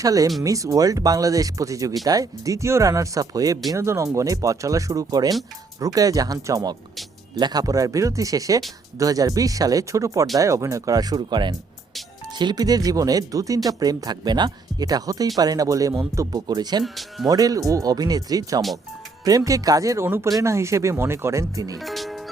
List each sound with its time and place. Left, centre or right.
0.0 s speech: right
3.7 s speech: right
11.2 s speech: right
16.8 s speech: centre
17.2 s speech: right
21.8 s music: centre